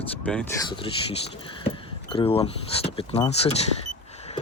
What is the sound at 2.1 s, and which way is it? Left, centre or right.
Speech, centre.